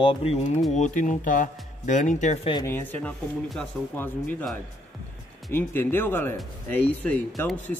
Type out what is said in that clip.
Cobre um no outro e não tá dando interferência na comunicação com as unidades. Entendeu, galera? É isso aí. Então se